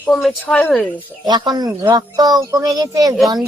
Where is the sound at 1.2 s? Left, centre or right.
Right.